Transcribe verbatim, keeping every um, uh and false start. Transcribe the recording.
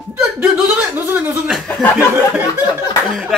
で、のぞめのぞめのぞめ。